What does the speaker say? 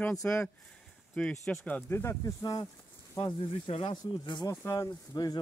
To jest ścieżka dydaktyczna, fazy życia lasu, drzewostan, dojrzewania.